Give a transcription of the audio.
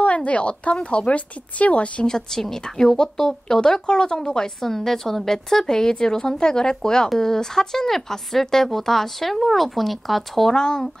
앤드의 어텀 더블 스티치 워싱 셔츠입니다. 이것도 8컬러 정도가 있었는데 저는 매트 베이지로 선택을 했고요. 그 사진을 봤을 때보다 실물로 보니까 저랑